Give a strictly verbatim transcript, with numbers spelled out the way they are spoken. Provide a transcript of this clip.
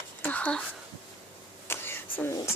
นะคะ ส่วน